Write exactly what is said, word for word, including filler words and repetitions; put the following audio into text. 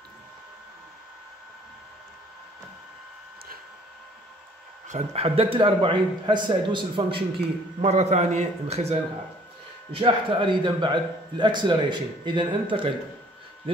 حددت ال أربعين، هسه ادوس ال function key مرة ثانية انخزن هذا. إيش احتاج أريد بعد؟ ال acceleration. إذا انتقل.